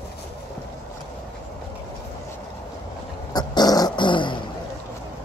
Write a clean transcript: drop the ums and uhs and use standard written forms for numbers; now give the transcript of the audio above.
(no speech)